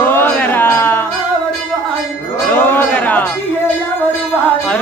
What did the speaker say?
ரோகரா. வருவாய். ரோகரா. கார்த்திகேயா வருவாய்.